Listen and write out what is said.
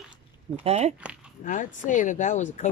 Okay? I'd say that that was a